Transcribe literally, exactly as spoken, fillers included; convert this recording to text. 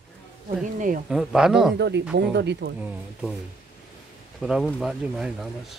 여기 있네요. 어, 많아. 몽돌이, 몽돌이 돌. 어, 돌. 돌하면 많이 많이 남았어.